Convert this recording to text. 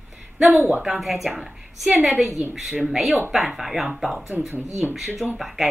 那么我刚才讲了，现在的饮食没有办法让保证从饮食中把该。